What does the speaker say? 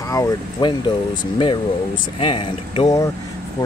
Powered windows, mirrors, and door.